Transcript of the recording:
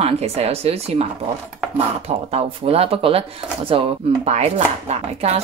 其實有少少似麻婆豆腐啦，不過呢，我就唔擺辣啦，加。